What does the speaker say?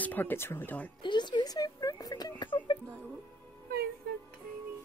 This part gets really dark. It just makes me freaking cry. It's so tiny.